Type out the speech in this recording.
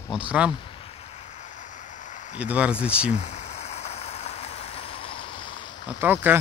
Вон храм. Едва различим. Наталка.